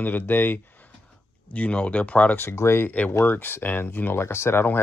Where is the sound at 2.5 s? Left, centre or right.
Left.